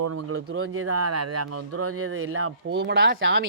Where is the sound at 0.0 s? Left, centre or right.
Right.